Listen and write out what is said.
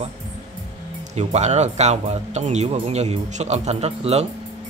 Hiệu quả nó rất là cao và chống nhiễu và cũng như hiệu suất âm thanh rất lớn.